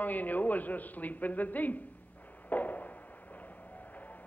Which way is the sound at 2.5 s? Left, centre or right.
Left.